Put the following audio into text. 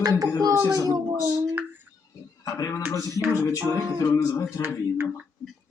Парень, которого все зовут Босс. А прямо напротив него живет человек, которого называют Раввином.